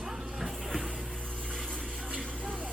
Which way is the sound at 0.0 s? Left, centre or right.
Right.